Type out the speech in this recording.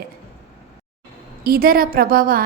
ಇದರ ಪ್ರಭಾವ.